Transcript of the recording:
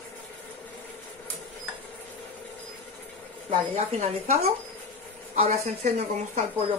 Vale, ya finalizado. Ahora os enseño cómo está el pollo.